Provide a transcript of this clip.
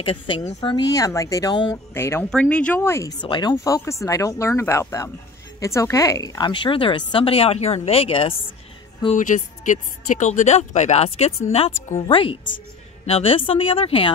A thing for me. I'm like, they don't bring me joy. So I don't focus and I don't learn about them. It's okay. I'm sure there is somebody out here in Vegas who just gets tickled to death by baskets, and that's great. Now this, on the other hand,